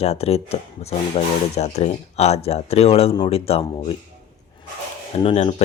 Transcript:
ಜಾತ್ರೆ ಇತ್ತು, ಬಸವನ ಬಾಗೇವಾಡಿ ಜಾತ್ರೆ. ಆ ಜಾತ್ರೆ ಒಳಗೆ ನೋಡಿದ್ದು ಆ ಮೂವಿ ಇನ್ನೂ ನೆನಪು.